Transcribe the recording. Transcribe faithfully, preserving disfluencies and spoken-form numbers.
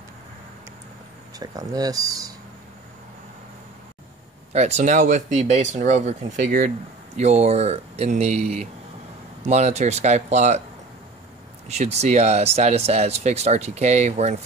Check on this. Alright, so now with the base and rover configured, you're in the monitor sky plot. You should see uh, status as fixed R T K. We're in